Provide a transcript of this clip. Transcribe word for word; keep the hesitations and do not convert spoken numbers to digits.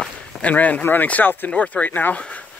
And ran, I'm running south to north right now.